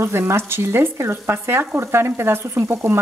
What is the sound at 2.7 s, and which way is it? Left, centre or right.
Speech, right.